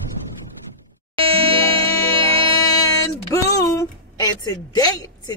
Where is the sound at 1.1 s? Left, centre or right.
Right.